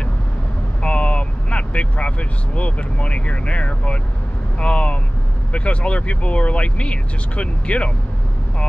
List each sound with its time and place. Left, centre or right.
0.8 s speech: left